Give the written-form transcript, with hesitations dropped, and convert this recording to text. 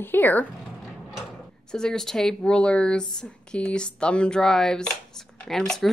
Here, scissors, tape, rulers, keys, thumb drives, random